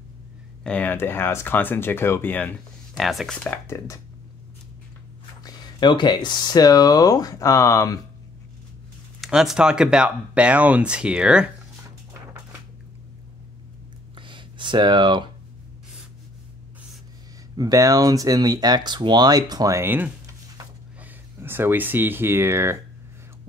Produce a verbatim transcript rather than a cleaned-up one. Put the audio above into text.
And it has constant Jacobian as expected. Okay, so um, let's talk about bounds here. So bounds in the X Y plane. So we see here